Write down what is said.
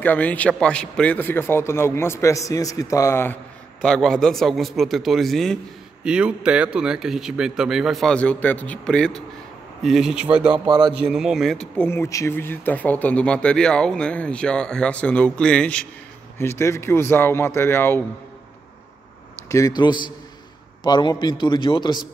Basicamente a parte preta fica faltando algumas pecinhas que tá aguardando, só alguns protetorzinhos. E o teto, né, que a gente também vai fazer o teto de preto. E a gente vai dar uma paradinha no momento por motivo de tá faltando material, né? A gente já reacionou o cliente. A gente teve que usar o material que ele trouxe para uma pintura de outras.